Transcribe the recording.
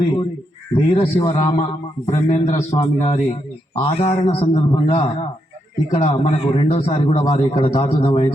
వీరశివరామ బ్రహ్మేంద్ర స్వామి గారి ఆధారణ సందర్భంగా ఇక్కడ మనకు రెండోసారి కూడా వారు ఇక్కడ దాతృత్వం.